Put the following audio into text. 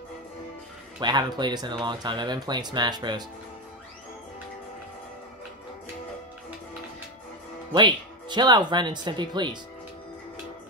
Wait, I haven't played this in a long time. I've been playing Smash Bros. Wait! Chill out, Ren and Stimpy, please.